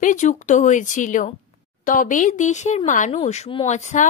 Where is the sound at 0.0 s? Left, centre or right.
Left.